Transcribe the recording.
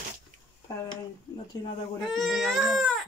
Para no tiene nada agora ki.